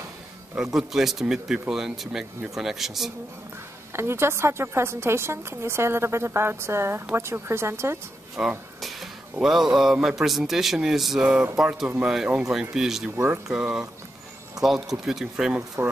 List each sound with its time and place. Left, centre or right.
0.6 s speech: centre
3.9 s a woman's voice: right
8.4 s speech: centre
8.8 s music: centre
9.9 s speech: centre
13.1 s speech: right
14.6 s speech: centre
15.8 s a woman's voice: right